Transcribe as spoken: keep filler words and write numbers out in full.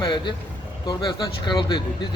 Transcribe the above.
Torba yasadan çıkarıldıydı. Biz